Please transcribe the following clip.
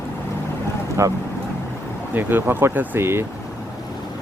ครับ นี่คือพระคชสีห์